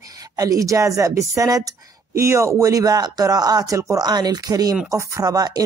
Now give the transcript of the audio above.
Alijaaza bisanad iyo weliba qiraa'aat alqur'aani alkariim qof raba.